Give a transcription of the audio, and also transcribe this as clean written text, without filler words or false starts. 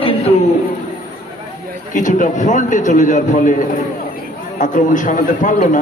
কিন্তু কিছুটা ফ্রন্টে চলে যাওয়ার ফলে আক্রমণ সানাতে পারল না।